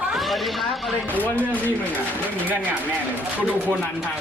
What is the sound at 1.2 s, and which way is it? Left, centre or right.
Speech, left.